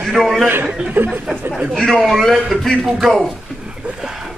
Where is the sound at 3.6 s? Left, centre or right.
Centre.